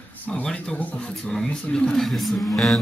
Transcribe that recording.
まあ、割とごく普通の結び方です。